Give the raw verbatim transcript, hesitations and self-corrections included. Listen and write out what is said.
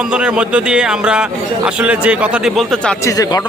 বন্ধনের মধ্য দিয়ে আমরা আসলে যে কথাটি বলতে চাচ্ছি যে ঘটনা।